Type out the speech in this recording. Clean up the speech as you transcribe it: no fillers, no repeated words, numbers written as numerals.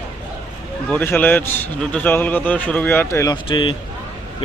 বরিশালের রুটে চলাচল করত সুরভি 8 এই লঞ্চটি।